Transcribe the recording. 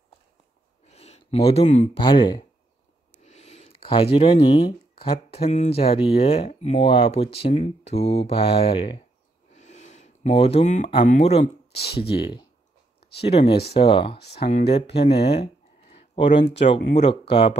모둠 발, 가지런히 같은 자리에 모아붙인 두 발. 모둠 앞무릎치기, 씨름에서 상대편의 오른쪽 무릎과